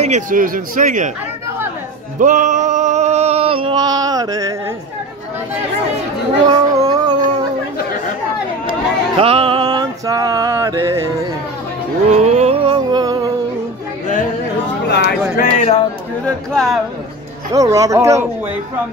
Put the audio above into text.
Sing it, Susan, sing it. I don't know others. Volare. Whoa. Cantare. Whoa. Let's fly straight up to the clouds. Go, Robert, go. Away from